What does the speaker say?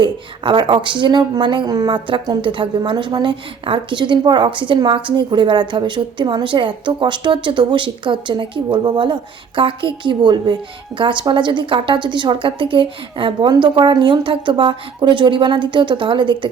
আবার অক্সিজেনের মানে মাত্রা কমতে থাকবে। মানুষ মানে আর কিছুদিন পর অক্সিজেন মাস্ক নিয়ে ঘুরে বেড়াতে হবে। সত্যি মানুষের এত কষ্ট হচ্ছে, তবুও শিক্ষা হচ্ছে না। কি বলবো বলো, কাকে কি বলবে? গাছপালা যদি কাটা যদি সরকার থেকে বন্ধ করার নিয়ম থাকতো বা কোনো জরিমানা দিতে হতো, তাহলে দেখতে।